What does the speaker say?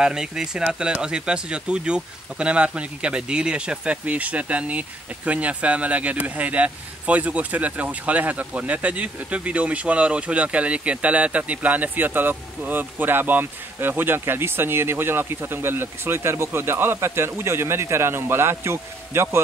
Bármelyik részén áttelel, azért persze, hogyha tudjuk, akkor nem árt mondjuk inkább egy déliesebb fekvésre tenni, egy könnyen felmelegedő helyre, fajzugos területre, hogy ha lehet, akkor ne tegyük. Több videóm is van arról, hogy hogyan kell egyébként teleltetni, pláne fiatalabb korában, hogyan kell visszanyírni, hogyan alakíthatunk belőle ki szoliter bokrot, de alapvetően úgy, ahogy a mediterránumban látjuk, gyakorlatilag.